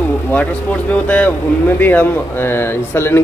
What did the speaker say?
Water sports भी होता है, उनमें भी हम हिस्सा लेने।